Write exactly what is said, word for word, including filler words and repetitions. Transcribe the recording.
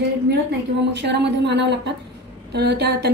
मिळत नाही किंवा मग शहरामधून आणावं लागतात, तर त्या.